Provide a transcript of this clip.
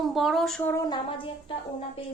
বড় সড়ো নামাজি একটা ওড়না পেয়ে।